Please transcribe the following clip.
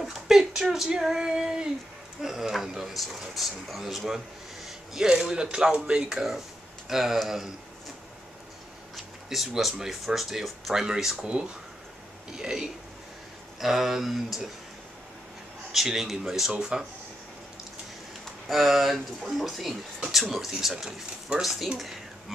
Pictures, yay! And I also have some others one. Yay, with a clown makeup. And this was my first day of primary school. Yay. And chilling in my sofa. And one more thing, two more things actually. First thing,